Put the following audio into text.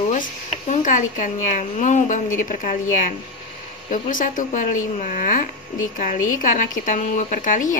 Mengkalikannya, mengubah menjadi perkalian. 21/5 dikali, karena kita mengubah perkalian,